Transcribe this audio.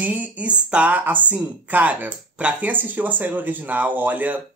E está assim, cara, pra quem assistiu a série original, olha,